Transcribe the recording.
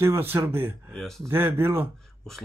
Srbije. Jeste. Gde je bilo? U